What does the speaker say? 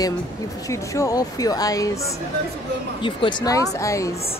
You should show off your eyes. You've got nice eyes.